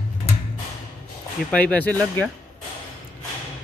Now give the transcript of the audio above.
ये पाइप ऐसे लग गया।